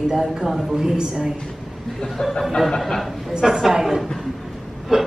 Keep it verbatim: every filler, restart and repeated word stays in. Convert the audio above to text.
Though, carnival hearsay. There's a saying.